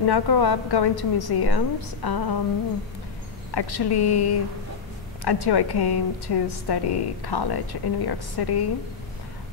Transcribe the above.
I grew up going to museums, actually until I came to study college in New York City.